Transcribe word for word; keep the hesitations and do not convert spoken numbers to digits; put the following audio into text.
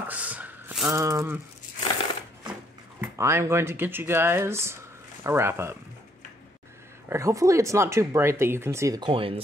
Um, I'm going to get you guys a wrap-up. All right, hopefully it's not too bright that you can see the coins.